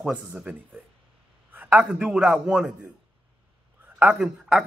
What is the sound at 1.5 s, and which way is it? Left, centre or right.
A man's voice, right.